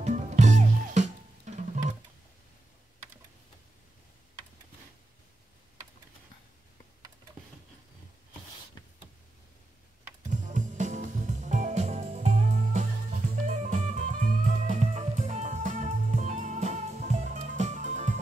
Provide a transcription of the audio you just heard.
(no speech)